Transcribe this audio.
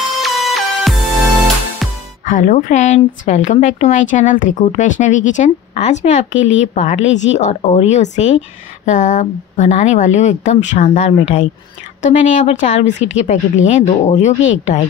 Hello friends, welcome back to my channel Trikut Vaishnavi kitchen. आज मैं आपके लिए पार्ले जी और ओरियो से बनाने वाली हूँ एकदम शानदार मिठाई। तो मैंने यहाँ पर 4 बिस्किट के पैकेट लिए हैं, 2 ओरियो के, 1 टाइगर।